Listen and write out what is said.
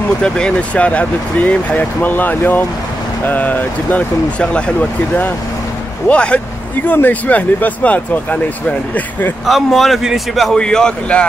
متابعين الشاعر عبد الكريم، حياكم الله. اليوم جبنا لكم شغله حلوة كذا. واحد يقول انه يشبهني بس ما أتوقع انه يشبهني. اما أنا فيني شبه وياك؟ لا.